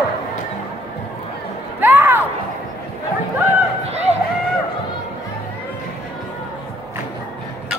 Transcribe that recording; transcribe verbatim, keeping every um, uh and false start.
Down! We're good! Stay there!